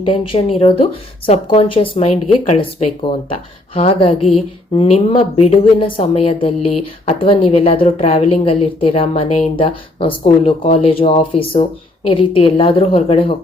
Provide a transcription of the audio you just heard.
Intention ಇರೋದು subconscious ಮೈಂಡ್ಗೆ ಕಳಿಸ್ಬೇಕು ಅಂತ. ಹಾಗಾಗಿ ನಿಮ್ಮ ಬಿಡುವಿನ ಸಮಯದಲ್ಲಿ ಅಥವಾ ನೀವೆಲ್ಲಾದರೂ ಟ್ರಾವೆಲಿಂಗಲ್ಲಿ ಇರ್ತೀರಾ, ಮನೆಯಿಂದ school, college, office, ಈ ರೀತಿ ಎಲ್ಲಾದರೂ ಹೊರಗಡೆ.